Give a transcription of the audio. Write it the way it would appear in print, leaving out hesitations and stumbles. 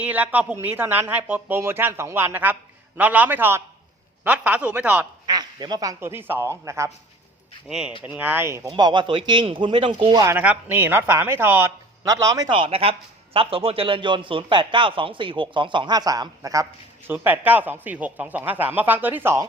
และก็พรุ่งนี้เท่านั้นให้โปรโมชั่น 2 วันนะครับน็อตล้อไม่ถอด น็อตฝาสูบไม่ถอดอ่ะเดี๋ยวมาฟังตัวที่ 2 นะครับ นี่เป็นไง ผมบอกว่าสวยจริง คุณไม่ต้องกลัวนะครับ นี่น็อตฝาไม่ถอดน็อตล้อไม่ถอดนะครับทรัพย์โสพลเจริญยนต์ 0892462253 นะครับ 0892462253 มาฟังตัวที่